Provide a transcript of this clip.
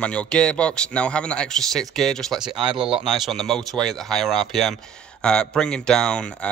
Manual gearbox. Now, having that extra sixth gear just lets it idle a lot nicer on the motorway at the higher RPM, bringing down